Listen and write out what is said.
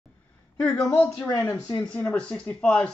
Here we go, multi-random CNC number 65.